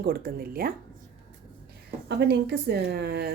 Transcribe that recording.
കൊടുക്കുന്നില്ല. അപ്പോൾ നിങ്ങൾക്ക്.